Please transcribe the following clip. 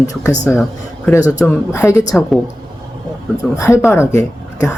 좋겠어요. 그래서 좀 활기차고 좀 활발하게 그렇게.